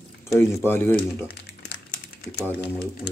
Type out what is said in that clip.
കഴിഞ്ഞു, പാല് കഴിഞ്ഞു കേട്ടോ. ഈ പാല് നമ്മൾ